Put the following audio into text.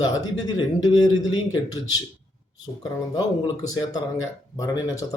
அதிபதி ரெண்டு பேர் இதுலேயும் கெட்டுருச்சு. சுக்கிரன் தான் உங்களுக்கு சேர்த்துறாங்க. பரணி நட்சத்திரம்.